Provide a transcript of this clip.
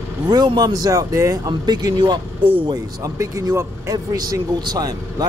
Real mums out there, I'm bigging you up always. I'm bigging you up every single time.